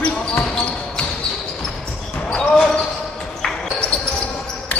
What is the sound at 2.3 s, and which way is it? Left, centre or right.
Basketball bounce, centre.